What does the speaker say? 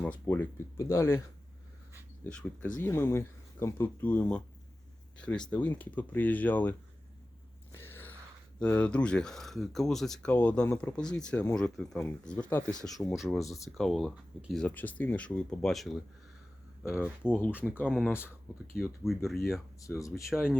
У нас полік під педалі. Це швидкоз'єми ми комплектуємо. Хрестовинки поприїжджали. Друзі, кого зацікавила дана пропозиція, можете там звертатися, що може вас зацікавило, якісь запчастини, що ви побачили. По глушникам у нас отакий от вибір є. Це звичайні.